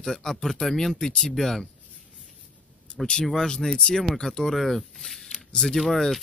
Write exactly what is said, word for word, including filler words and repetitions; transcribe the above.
Это апартаменты тебя. Очень важная тема, которая задевает.